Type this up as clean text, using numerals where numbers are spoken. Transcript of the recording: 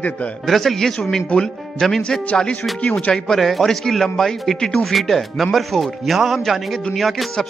देता है। दरअसल ये स्विमिंग पूल जमीन से 40 फीट की ऊंचाई पर है और इसकी लंबाई 82 फीट है। नंबर 4, यहाँ हम जानेंगे दुनिया के सबसे